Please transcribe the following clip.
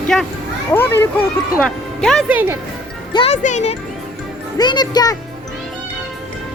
Gel. O beni korkuttular. Gel Zeynep. Gel Zeynep. Zeynep gel.